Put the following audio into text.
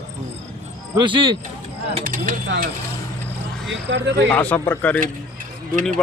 ऋषी. अशा प्रकारे दोन्ही.